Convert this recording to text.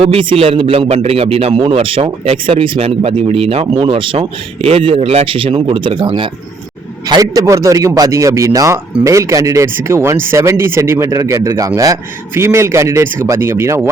ஓபிசியிலேருந்து belong பண்ணுறீங்க அப்படின்னா 3 வருஷம். எக்ஸ் சர்வீஸ் மேனுக்கு பார்த்தீங்க அப்படின்னா 3 வருஷம் ஏஜ் ரிலாக்ஸேஷனும் கொடுத்துருக்காங்க. ஹைட்டை பொறுத்த வரைக்கும் பார்த்தீங்க அப்படின்னா மேல் கேண்டிடேட்ஸுக்கு 170 சென்டிமீட்டர் கேட்டிருக்காங்க. ஃபீமேல் கேண்டிடேட்ஸ்க்கு பார்த்தீங்க அப்படின்னா.